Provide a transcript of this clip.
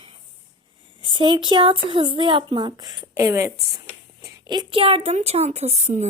Sevkiyatı hızlı yapmak. Evet. İlk yardım çantasını.